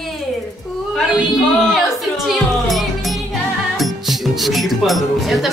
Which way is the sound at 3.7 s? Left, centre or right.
Centre.